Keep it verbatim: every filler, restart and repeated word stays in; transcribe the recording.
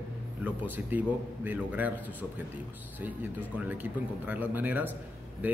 Lo positivo de lograr sus objetivos, ¿sí? Y entonces con el equipo encontrar las maneras de